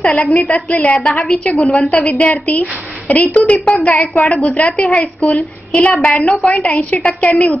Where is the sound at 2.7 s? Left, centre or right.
Right.